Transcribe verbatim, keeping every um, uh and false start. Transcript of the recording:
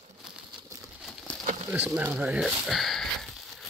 This mound right here.